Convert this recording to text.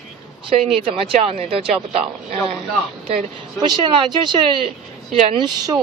所以你怎么叫你都叫不到。叫不到。对，不是啦，就是人数。